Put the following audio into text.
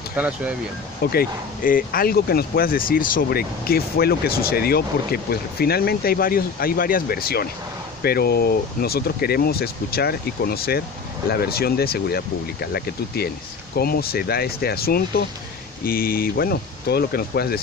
Está en la ciudad de Villahermosa. Ok, algo que nos puedas decir sobre qué fue lo que sucedió, porque pues finalmente hay varias versiones, pero nosotros queremos escuchar y conocer la versión de Seguridad Pública, la que tú tienes, cómo se da este asunto y bueno, todo lo que nos puedas decir.